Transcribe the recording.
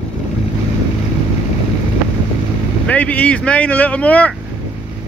Maybe ease main a little more.